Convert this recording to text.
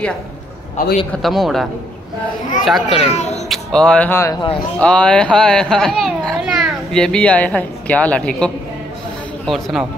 अब ये ख़त्म हो रहा है, चेक करें। आय हाय हाय आय हाय हाय, ये भी आए हाय। क्या हाल है, ठीक हो? और सुनाओ।